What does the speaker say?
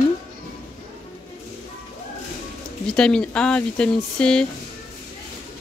Vitamine A, vitamine C.